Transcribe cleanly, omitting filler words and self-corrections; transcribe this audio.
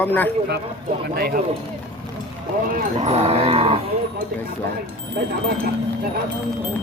มนะ ครับบอกกันได้ครับ สุดยอดเลยนะ สวยๆ